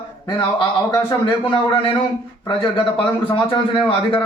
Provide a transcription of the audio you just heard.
నేను అవకాశం లేకున్నా కూడా నేను గత 13 సంవత్సరాల నుంచి నేను అధికారం.